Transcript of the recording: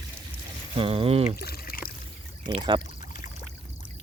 นี่ครับ